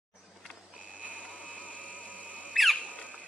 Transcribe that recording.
(no speech)